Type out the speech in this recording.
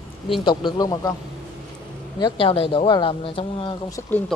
Liên tục được luôn bà con. Nhớt nhau đầy đủ là làm trong công suất liên tục.